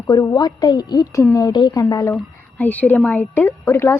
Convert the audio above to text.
ഒരു what I eat in a day കണ്ടാലോ? ഐശ്വര്യമായിട്ട് ഒരു ഗ്ലാസ്.